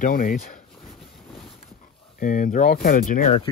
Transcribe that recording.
Donate. And they're all kind of generic.